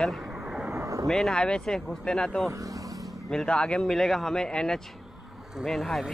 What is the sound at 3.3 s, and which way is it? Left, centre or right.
A man's voice, centre.